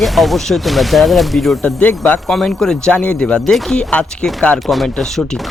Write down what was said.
অবশ্যই তোমরা যারা যারা ভিডিওটা দেখবা কমেন্ট করে জানিয়ে দেবা, দেখি আজকে কার কমেন্টটা সঠিক।